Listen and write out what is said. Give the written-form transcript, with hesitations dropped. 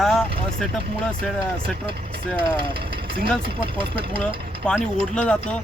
या सेटअपमुळं, setup single super फॉस्फेटमुळं पाणी ओढलं जातं.